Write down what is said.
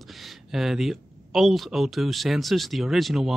The old O2 sensors, the original